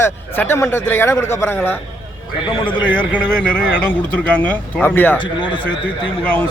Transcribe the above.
சட்டமன்றத்தில் இடம் கொடுக்க போகிறாங்களா? சட்டமன்றத்தில் ஏற்கனவே நிறைய இடம் கொடுத்துருக்காங்க. தோழமை கட்சிகளோடு சேர்த்து திமுகவும்.